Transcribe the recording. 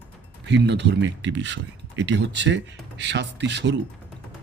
ভিন্ন ধর্মী একটি বিষয়। এটি হচ্ছে শাস্তি স্বরূপ।